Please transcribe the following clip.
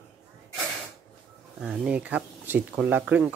นี่ครับสิทธิ์คนละครึ่ง